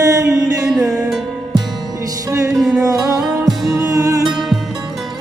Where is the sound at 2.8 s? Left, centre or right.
Right.